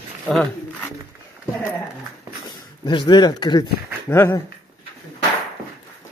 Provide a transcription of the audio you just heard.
Ага. Даже дверь открыта, да?